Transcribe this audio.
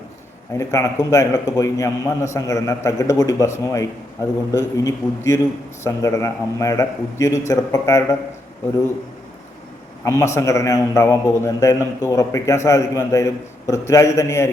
അതിന്റെ കണക്കും കാര്യങ്ങളൊക്കെ പോയി. ഇനി അമ്മ എന്ന സംഘടന തകിട് പൊടി ഭസ്മമായി. അതുകൊണ്ട് ഇനി പുതിയൊരു സംഘടന, അമ്മയുടെ പുതിയൊരു ചെറുപ്പക്കാരുടെ ഒരു അമ്മ സംഘടനയാണ് ഉണ്ടാവാൻ പോകുന്നത്. എന്തായാലും നമുക്ക് ഉറപ്പിക്കാൻ സാധിക്കും, എന്തായാലും പൃഥ്വിരാജ് തന്നെയായിരിക്കും.